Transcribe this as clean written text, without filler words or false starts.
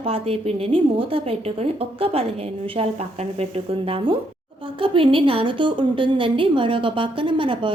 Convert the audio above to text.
చపాతీ పిండిని మూత పెట్టుకుని ఒక్క 15 నిమిషాలు పక్కన పెట్టుకుందాము. ఒక పక్క పిండి నానుతూ ఉంటుందండి, మరొక పక్కన మన